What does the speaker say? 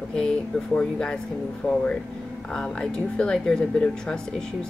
Okay, before you guys can move forward. I do feel like there's a bit of trust issues.